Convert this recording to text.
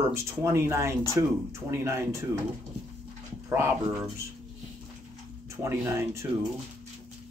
29:2, 29:2, Proverbs 29:2.